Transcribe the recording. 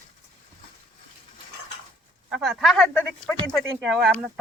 આપણા થાય જ દરેક પતિન પતિન કે હવે આમને.